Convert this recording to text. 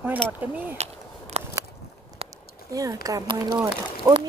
หอยหลอดก็มี เนี่ย กาบหอยหลอด โอ้ย มี